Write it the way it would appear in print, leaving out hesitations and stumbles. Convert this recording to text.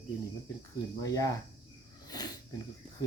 อยู่นี่มันเป็นคลื่นมายา เป็นคล